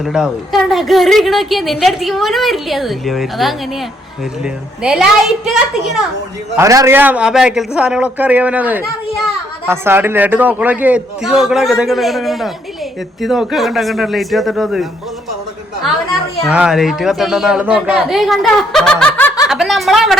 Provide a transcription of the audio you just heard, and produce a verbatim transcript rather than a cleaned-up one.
Dove. കണ്ടാ കേറിക്കണോക്കിയ നിന്റെ അടുത്തേക്ക് പോലും വരില്ല അത്. ഇല്ല, വരില്ല. അതങ്ങനെയാ. വരില്ല. ദേ ലൈറ്റ് കത്തിക്കണോ? അവനറിയാം, ആ ബാക്കിലത്തെ സാധനങ്ങളൊക്കെ അറിയാം അവനത്. അവനറിയാം, അതാ. ഹസാഡില്ലായിട്ട് നോക്കണൊക്കെ, എത്തി നോക്കണൊക്കെ, ഇതൊക്കെ കണ്ട, കണ്ട, കണ്ട. എത്തി നോക്ക, കണ്ട കണ്ട, ലൈറ്റ് കത്തട്ടോ അത്. അവനറിയാം. ആ, ലൈറ്റ് കത്തട്ടോ ആള് നോക്കാം. ദേ കണ്ടാ. അപ്പൊ നമ്മളവിടെ.